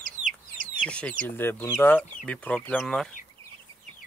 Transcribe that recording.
Şu şekilde bunda bir problem var.